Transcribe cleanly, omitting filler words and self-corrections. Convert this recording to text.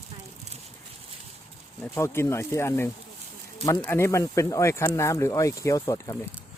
ไหนพ่อกินหน่อยสิอันหนึ่ง มันอันนี้มันเป็นอ้อยคั้นน้ำหรืออ้อยเคี้ยวสดครับเนี่ย?